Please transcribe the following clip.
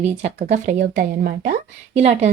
ఇవి చక్కగా ఫ్రై అవుతాయి అన్నమాట. ఇలా టర్న్